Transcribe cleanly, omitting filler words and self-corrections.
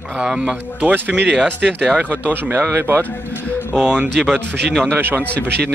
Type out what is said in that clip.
Da ist für mich die erste, der Erich hat da schon mehrere gebaut und ich habe halt verschiedene andere Schanzen in verschiedene